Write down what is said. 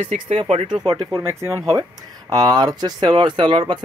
6 থেকে 42 44 ম্যাক্সিমাম হবে। আর হচ্ছে সালোয়ার পাচ্ছেন।